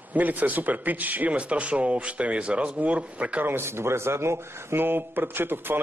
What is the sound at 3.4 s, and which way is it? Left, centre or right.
Speech, right.